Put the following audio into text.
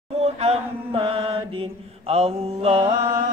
Muhammadin. Allah.